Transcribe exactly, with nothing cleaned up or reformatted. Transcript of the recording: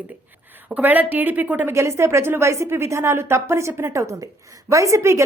ఒకవేళ టీడీపీ కూటమి గెలిస్తే ప్రజలు వైసీపీ విధానాలు తప్పని చెప్పినట్టవుతుంది. వైసీపీ.